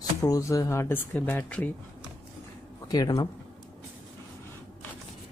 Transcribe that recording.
Screws, hard disk, battery ഒക്കെ ഇടണം.